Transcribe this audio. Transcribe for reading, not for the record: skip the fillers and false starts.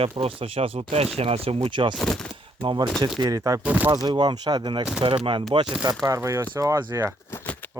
Я просто зараз у тещі на цьому участку номер 4. Та й показую вам ще один експеримент. Бачите, перший ось Азія.